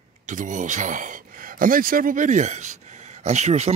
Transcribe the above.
To the Wolves Hall. I made several videos. I'm sure some